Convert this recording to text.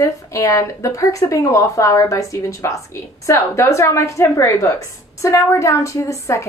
And The Perks of Being a Wallflower by Stephen Chbosky. So those are all my contemporary books. So now we're down to the second